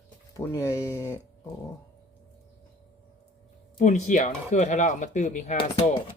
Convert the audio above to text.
ปูนใหญ่ โอ้ ปูนเขียวนะ คือถ้าเราเอามาตื้มอีก 5 ศอก